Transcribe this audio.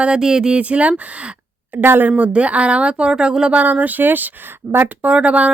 পাতা দিয়ে দিয়েছিলাম ডালের মধ্যে। আর আমার পরোটাগুলো বানানো শেষ, বাট পরোটা বানানো।